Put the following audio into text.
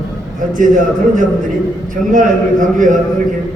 발제자, 토론자분들이 정말 우리 광주에 이렇게.